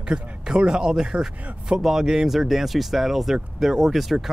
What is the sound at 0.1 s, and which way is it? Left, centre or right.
Speech, centre.